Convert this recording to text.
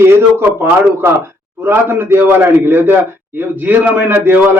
ఏదో ఒక ఒక పురాతన దేవాలయానికి లేదా ఏ జీర్ణమైన దేవాలయానికి.